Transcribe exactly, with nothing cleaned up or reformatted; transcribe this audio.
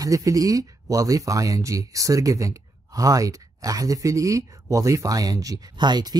احذف ال e وأضيف ing يصير giving. hide، احذف ال e وأضيف ing. hide. في.